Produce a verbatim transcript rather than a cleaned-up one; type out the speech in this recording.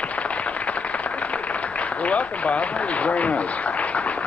You're welcome, Bob. That was very nice.